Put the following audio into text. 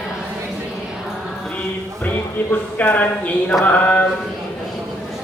శ్రీ ప్రీతి పుష్కరణ్యై నమః.